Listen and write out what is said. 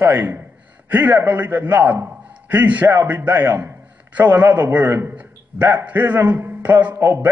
Saved. He that believeth not, he shall be damned. So in other words, baptism plus